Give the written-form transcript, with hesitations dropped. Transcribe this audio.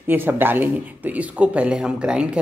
ये सब डालेंगे। तो इसको पहले हम ग्राइंड।